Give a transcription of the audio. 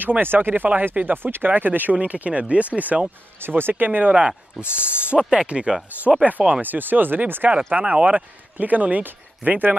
De começar, eu queria falar a respeito da FootCrack, eu deixei o link aqui na descrição. Se você quer melhorar sua técnica, sua performance e os seus dribles, cara, tá na hora, clica no link, vem treinar.